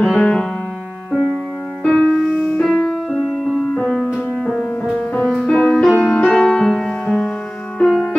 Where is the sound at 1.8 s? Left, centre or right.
Centre.